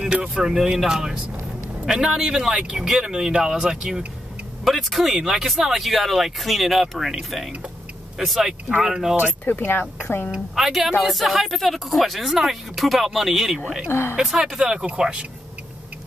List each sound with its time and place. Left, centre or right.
0.0 s speech: centre
9.5 s speech: left
10.3 s speech: centre
13.8 s speech: left
14.1 s speech: centre